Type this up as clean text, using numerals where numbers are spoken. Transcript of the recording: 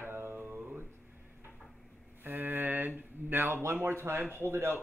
Out. And now one more time, hold it out.